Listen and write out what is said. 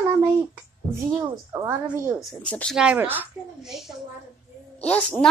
Make views, a lot of views and subscribers. Not gonna make a lot of views. Yes, not.